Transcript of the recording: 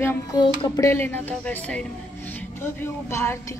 हमको कपड़े लेना था वेस्ट साइड में, तो अभी वो बाहर।